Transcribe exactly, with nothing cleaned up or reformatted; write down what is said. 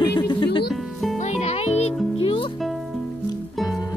Name is Jude. My name is Jude.